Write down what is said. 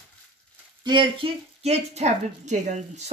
Deyir ki, get təbib gedən.